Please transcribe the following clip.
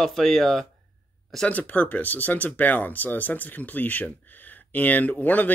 A sense of purpose, a sense of balance, a sense of completion. And one of the